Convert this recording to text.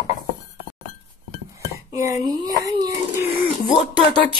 Вот это.